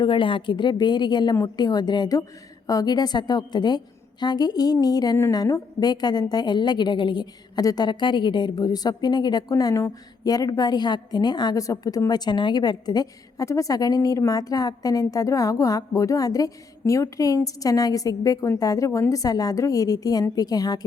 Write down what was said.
ಹಾಕಿದರೆ ಬೇರಿಗೆಲ್ಲ ಮುಟ್ಟಿ ಹೋದರೆ ಅದು ಗಿಡ ಸತ್ತ ಹೋಗ್ತದೆ. ಹಾಗೆ ಈ ನೀರನ್ನು ನಾನು ಬೇಕಾದಂಥ ಎಲ್ಲ ಗಿಡಗಳಿಗೆ, ಅದು ತರಕಾರಿ ಗಿಡ ಇರ್ಬೋದು, ಸೊಪ್ಪಿನ ಗಿಡಕ್ಕೂ ನಾನು 2 ಬಾರಿ ಹಾಕ್ತೇನೆ. ಆಗ ಸೊಪ್ಪು ತುಂಬ ಚೆನ್ನಾಗಿ ಬರ್ತದೆ. ಅಥವಾ ಸಗಣಿ ನೀರು ಮಾತ್ರ ಹಾಕ್ತೇನೆ ಅಂತಾದರೂ ಹಾಗೂ ಹಾಕ್ಬೋದು. ಆದರೆ ನ್ಯೂಟ್ರಿಯೆಂಟ್ಸ್ ಚೆನ್ನಾಗಿ ಸಿಗಬೇಕು ಅಂತಾದರೆ ಒಂದು ಸಲ ಆದರೂ ಈ ರೀತಿ NPK ಹಾಕಿ.